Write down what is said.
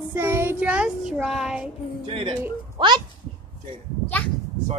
Say just right. Jaden. What? Jaden. Yeah.